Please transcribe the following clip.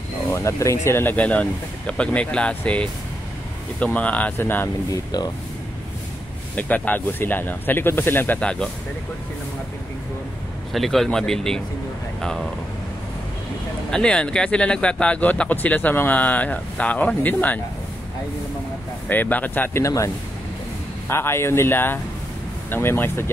Oo, na-train sila na ganon. Kapag may klase, itong mga aso namin dito, nagtatago sila, no? Sa likod ba sila nagtatago? Sa likod sila mga building doon. Sa likod mga building. Senior high. Oo. Ano yan? Kaya sila nagtatago, takot sila sa mga tao? Hindi naman. Ayaw nila mga tao. Eh, bakit sa atin naman? Ah, ayaw nila ng may mga estudyante.